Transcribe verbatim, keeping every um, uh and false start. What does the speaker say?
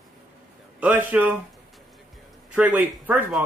Usher, Treyway. First of all,